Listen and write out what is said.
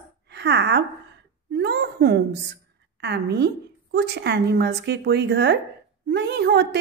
have no homes. Amy, कुछ animals के कोई घर नहीं होते।